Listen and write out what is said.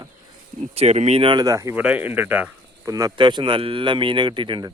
ചെറുമീനാളിതാ ഇവിടെ ഉണ്ട് കേട്ടാ. അപ്പൊ ഇന്ന് അത്യാവശ്യം നല്ല മീനെ കിട്ടിയിട്ടുണ്ട്.